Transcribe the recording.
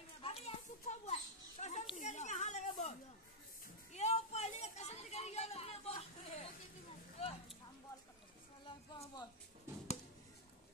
अरे यार सुखा हुआ। कसम से करेंगे, हाँ लगा बॉल। ये पहले कसम से करेंगे, लगने बॉल। हम बॉल कर। साला बॉल।